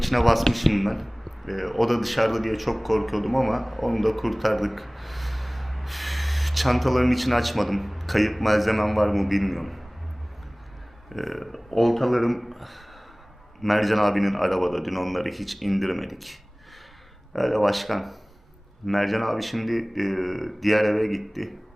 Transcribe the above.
İçine basmışım ben. O da dışarıda diye çok korkuyordum ama onu da kurtardık. Çantaların içini açmadım. Kayıp malzemem var mı bilmiyorum. Oltalarım Mercan abinin arabada. Dün onları hiç indirmedik. Öyle başkan. Mercan abi şimdi diğer eve gitti.